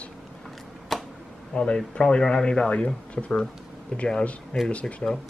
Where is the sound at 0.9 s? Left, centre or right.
Centre.